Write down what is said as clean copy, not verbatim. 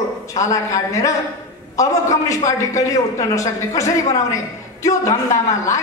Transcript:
छाला काट्ने र अब कम्युनिस्ट पार्टी कहिले उठ्न नसक्ने कसरी बनाउने त्यो धन्दामा।